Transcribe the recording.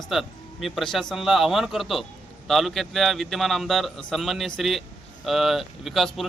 असतात. मी प्रशासनाला आवाहन करतो, तालुक्यातल्या विद्यमान आमदार सन्मान्य श्री विकास पुरुष.